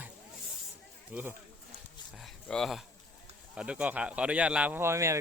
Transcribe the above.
ก็ขออนุญาตลาพ่อแม่ไป